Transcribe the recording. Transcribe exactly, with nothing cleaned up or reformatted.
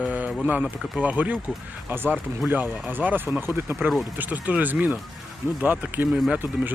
Вона, наприклад, пила горілку, азартом гуляла, а зараз вона ходить на природу. Це ж теж зміна. Ну да, такими методами.